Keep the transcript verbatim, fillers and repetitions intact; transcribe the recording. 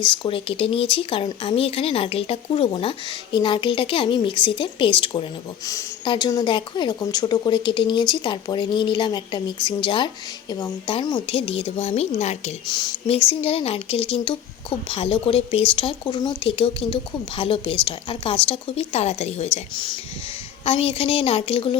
Piece করে কেটে নিয়েছি, কারণ আমি এখানে নারকেলটা কুড়োবো না, এই নারকেলটাকে আমি মিক্সিতে পেস্ট করে নেব। তার জন্য দেখো এরকম ছোট করে কেটে নিয়েছি। তারপরে নিয়ে নিলাম একটা মিক্সিং জার এবং তার মধ্যে দিয়ে দেবো আমি নারকেল। মিক্সিং জারে নারকেল কিন্তু খুব ভালো করে পেস্ট হয়, কুড়োনোর থেকেও কিন্তু খুব ভালো পেস্ট হয় আর কাজটা খুবই তাড়াতাড়ি হয়ে যায়। আমি এখানে নারকেলগুলো